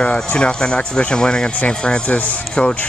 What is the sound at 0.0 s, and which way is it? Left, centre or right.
Speech, left.